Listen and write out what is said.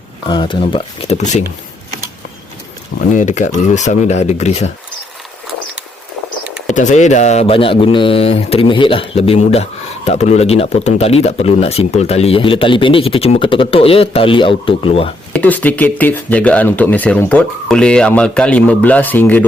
Tu nampak kita pusing. Maknanya dekat resam ni dah ada grease lah. Macam saya dah banyak guna trimmer head lah, lebih mudah. Tak perlu lagi nak potong tali, tak perlu nak simpul tali ya. Bila tali pendek, kita cuma ketuk-ketuk je, tali auto keluar. Itu sedikit tips jagaan untuk mesin rumput. Boleh amalkan 15 hingga